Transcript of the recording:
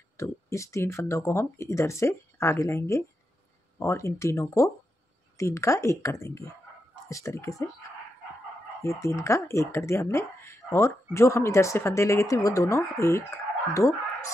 तो इस 3 फंदों को हम इधर से आगे लाएंगे और इन तीनों को 3 का 1 कर देंगे। इस तरीके से ये 3 का 1 कर दिया हमने। और जो हम इधर से फंदे ले गए थे वो दोनों 1 2।